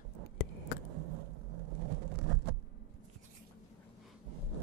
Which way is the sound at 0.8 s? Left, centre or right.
Right.